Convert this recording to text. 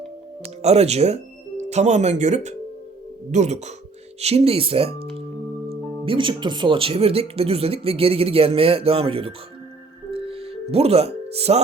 Aracı tamamen görüp durduk. Şimdi ise 1,5 tur sola çevirdik ve düzledik ve geri geri gelmeye devam ediyorduk. Burada sağ